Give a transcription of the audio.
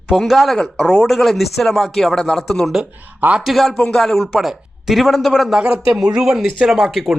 പൊങ്കാലകൾ റോഡുകളെ നിശ്ചലമാക്കി അവിടെ നടത്തുന്നുണ്ട്. ആറ്റുകാൽ പൊങ്കാല ഉൾപ്പെടെ തിരുവനന്തപുരം നഗരത്തെ മുഴുവൻ നിശ്ചലമാക്കിക്കൊണ്ട്.